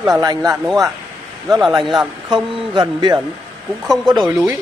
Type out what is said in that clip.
Là lành lặn đúng không ạ? Rất là lành lặn, không gần biển, cũng không có đồi núi.